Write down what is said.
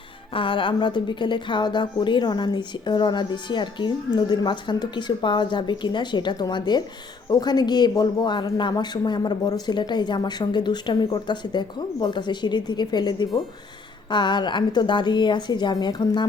আর আমরা তো বিকেলে খাওয়া দাওয়া করেই রওনা দিচ্ছি আর কি। নদীর মাঝখান তো কিছু পাওয়া যাবে কিনা সেটা তোমাদের ওখানে গিয়ে বলবো। আর নামার সময় আমার বড় ছেলেটা এই যে আমার সঙ্গে দুষ্টামি করতেছে, দেখো বলতাছে সিঁড়ি থেকে ফেলে দিব। আর আমি তো দাঁড়িয়ে আছি যে আমি এখন।